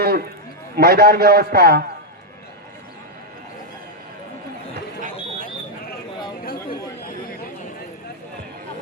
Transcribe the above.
मैदान व्यवस्था.